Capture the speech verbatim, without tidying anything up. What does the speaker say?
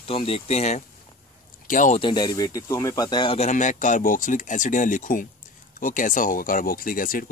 तो हम देखते हैं क्या होते हैं डेरिवेटिव। तो हमें पता है अगर हम मैं कार्बोक्सिलिक एसिड यहाँ लिखूँ वो कैसा होगा। Carboxylic acid.